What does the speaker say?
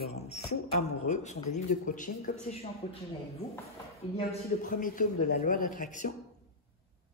Rendre fou amoureux. Ce sont des livres de coaching, comme si je suis en coaching avec vous. Il y a aussi le premier tome de la loi d'attraction.